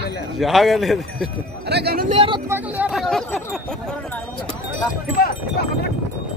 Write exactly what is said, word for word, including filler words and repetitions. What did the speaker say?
జాగా లేదు.